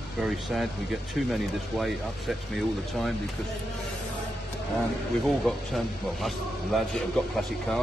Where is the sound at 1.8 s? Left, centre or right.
Centre.